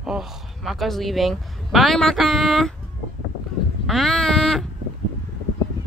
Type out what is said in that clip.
Oh, Maka's leaving. Bye, Maka. Ah.